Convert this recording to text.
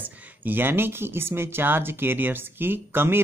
यानी कि इसमें चार्ज कैरियर्स की कमी।